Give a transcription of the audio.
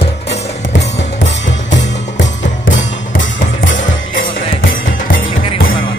Ilinkari.